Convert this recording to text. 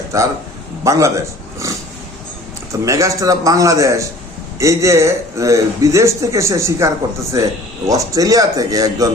Star Bangladesh. তো megastar of Bangladesh এই যে বিদেশ থেকে সে স্বীকার করতেছে, অস্ট্রেলিয়া থেকে একজন।